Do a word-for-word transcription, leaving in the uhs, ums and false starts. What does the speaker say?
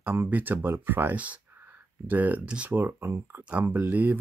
unbeatable price. The, these were un- unbelievable.